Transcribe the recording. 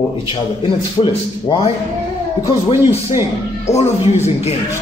Each other in its fullest. Why? Because when you sing, all of you is engaged.